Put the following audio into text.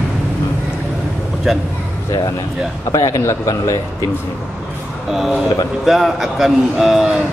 Kepercayaan. Kepercayaan ya. Ya. Apa yang akan dilakukan oleh tim sini? Kita akan